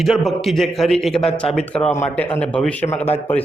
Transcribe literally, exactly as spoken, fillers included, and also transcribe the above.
ગીદડ ભક્કી જે ખરી એ કદાચ સાબિત કરવા માટે અને ભવિષ્યમાં કદાચ પરિસ્થિતિ.